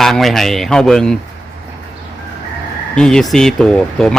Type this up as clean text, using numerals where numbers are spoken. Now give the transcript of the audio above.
างไว้ให้เฮาเบิง มีอยู่สี่ตัวตัว